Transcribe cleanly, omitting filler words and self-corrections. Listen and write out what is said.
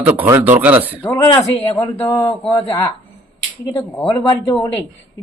তো ঘরের দরকার আছে। দরকার আছে। এখন তো ঠিক তো ঘর বাড়ি তো অনেক।